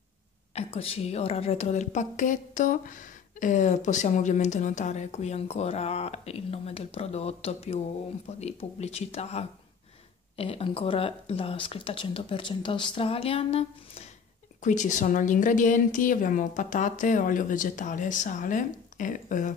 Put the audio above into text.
Eccoci ora al retro del pacchetto. Possiamo ovviamente notare qui ancora il nome del prodotto più un po' di pubblicità e ancora la scritta 100% Australian. Qui ci sono gli ingredienti, abbiamo patate, olio vegetale e sale e